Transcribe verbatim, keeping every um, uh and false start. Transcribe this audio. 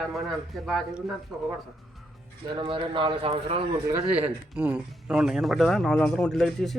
మనం ఎంత బాగా చేసుకుంటే అంత సుఖపడతాం. నేను మరి నాలుగు సంవత్సరాలు ఒంటిగా చేశాను. ఉమ్, చూడండి, వినపడ్డదా? నాలుగు సంవత్సరాలు ఒంటి దగ్గర చేసి.